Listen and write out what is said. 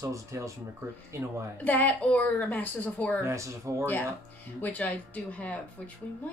Of Tales from the Crypt in a way. That or Masters of Horror. Masters of Horror, yeah. Which I do have, which we might.